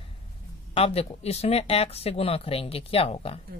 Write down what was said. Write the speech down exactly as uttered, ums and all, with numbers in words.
अब देखो इसमें x से गुना करेंगे क्या होगा।